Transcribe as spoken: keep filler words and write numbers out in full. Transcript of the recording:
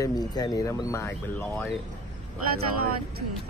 มีแค่นี้นะมันมาอีกเป็นร้อยหลาย เราจะรอ ร้อย ถึง